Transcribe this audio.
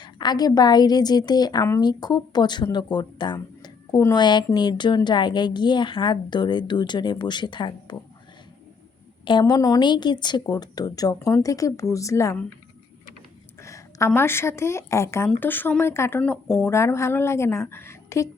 আগে বাইরে যেতে আমি খুব পছন্দ করতাম। কোনো এক নির্জন জায়গায় গিয়ে হাত ধরে দুজনে বসে থাকবো, এমন অনেক ইচ্ছে করতো। যখন থেকে বুঝলাম আমার সাথে একান্ত সময় কাটানো ওর আর ভালো লাগে না, ঠিক।